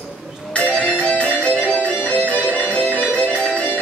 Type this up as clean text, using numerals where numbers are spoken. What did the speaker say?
(no speech)